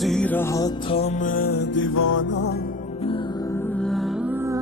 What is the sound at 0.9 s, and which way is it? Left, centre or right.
Music, left.